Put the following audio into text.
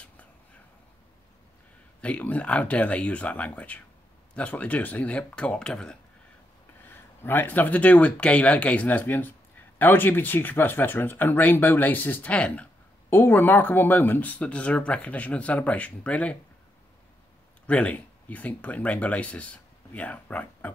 How dare they use that language? That's what they do, see? They co-opt everything. Right? It's nothing to do with gays and lesbians, LGBTQ plus veterans, and Rainbow Laces 10. All remarkable moments that deserve recognition and celebration. Really? Really? You think putting rainbow laces? Yeah, right. Okay.